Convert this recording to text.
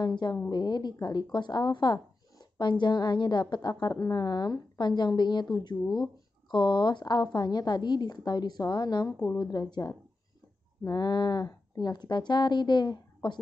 Panjang B dikali cos alfa. Panjang A-nya dapat akar 6, panjang B-nya 7, cos alfanya tadi diketahui di soal 60 derajat. Nah, tinggal kita cari deh cos.